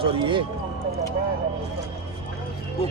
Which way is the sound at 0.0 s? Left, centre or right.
Centre.